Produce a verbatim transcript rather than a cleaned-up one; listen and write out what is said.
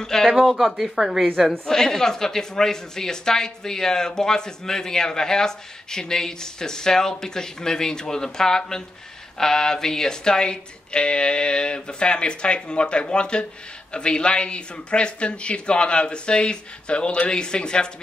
Uh, They've all got different reasons. Well, everyone's got different reasons. The estate, the uh, wife is moving out of the house. She needs to sell because she's moving into an apartment. Uh, the estate, uh, the family have taken what they wanted. The lady from Preston, she's gone overseas. So all of these things have to be.